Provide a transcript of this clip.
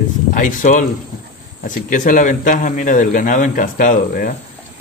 Hay sol, así que esa es la ventaja, mira, del ganado encastado, ¿verdad?